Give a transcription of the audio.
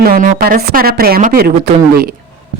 లోనూ పరస్పర ప్రేమ పెరుగుతుంది.